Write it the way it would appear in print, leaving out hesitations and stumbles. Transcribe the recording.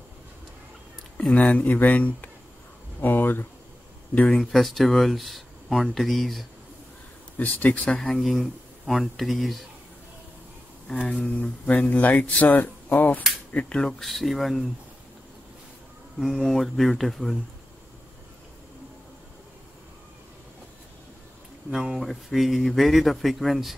In an event or during festivals on trees, the sticks are hanging on trees, and when lights are off it looks even more beautiful. Now if we vary the frequency,